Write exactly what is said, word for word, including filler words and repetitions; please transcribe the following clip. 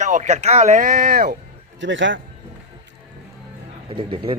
จะออกจากท่าแล้ว ใช่ไหมคะ เด็กๆเล่น